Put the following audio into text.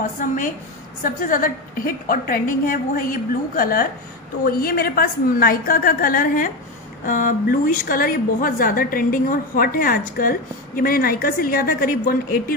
मौसम में सबसे ज़्यादा हिट और ट्रेंडिंग है वो है ये ब्लू कलर। तो ये मेरे पास नायका का कलर है, ब्लूइश कलर, ये बहुत ज़्यादा ट्रेंडिंग और हॉट है आजकल। ये मैंने नायका से लिया था, करीब 180।